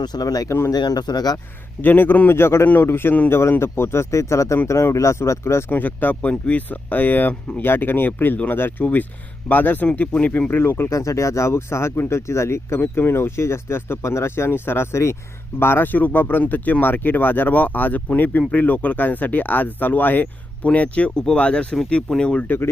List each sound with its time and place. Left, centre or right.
0.2 s speech: left
0.4 s speech: left
0.7 s speech: left
1.8 s speech: left
4.1 s speech: left
5.7 s speech: left
10.6 s speech: left; by 22.4 s centre
22.4 s speech: left